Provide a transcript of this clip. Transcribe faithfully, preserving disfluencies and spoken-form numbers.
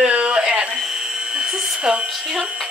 And this is so cute.